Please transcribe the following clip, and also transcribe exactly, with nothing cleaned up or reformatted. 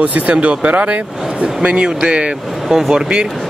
Sistem de operare, meniu de convorbiri.